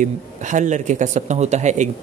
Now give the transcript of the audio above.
हर लड़के का सपना होता है एक।